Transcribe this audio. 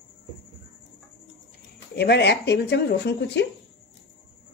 এবার 1 টেবিল চামচ রসুন কুচি।